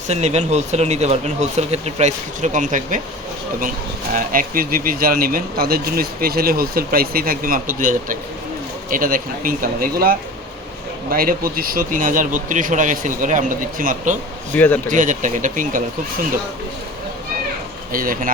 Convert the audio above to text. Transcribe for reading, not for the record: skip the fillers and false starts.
Wholesale নেবেন, হোলসেলও নিতে পারবেন। হোলসেল ক্ষেত্রে প্রাইস কিছুটা কম থাকবে এবং এক পিস দুই পিস যারা নেবেন তাদের জন্য স্পেশালি হোলসেল প্রাইসেই থাকবে মাত্র 2000 টাকা। এটা দেখেন পিঙ্ক কালার, এগুলা বাইরে 2500, 3000, 3200 টাকায় সেল করে, আমরা দিচ্ছি মাত্র 2000 টাকা। 2000 টাকা। এটা পিঙ্ক কালার, খুব সুন্দর। এই যে দেখেন।